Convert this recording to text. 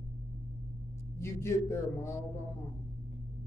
You get there mile by mile.